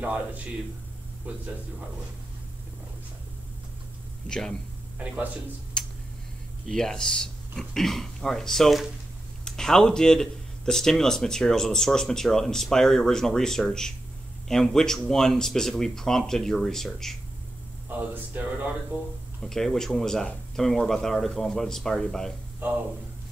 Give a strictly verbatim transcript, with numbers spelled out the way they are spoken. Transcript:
Not achieve with just through hard work. Good job. Any questions? Yes. All right, so how did the stimulus materials or the source material inspire your original research, and which one specifically prompted your research? Uh, the steroid article. Okay, which one was that? Tell me more about that article and what inspired you by it. Um,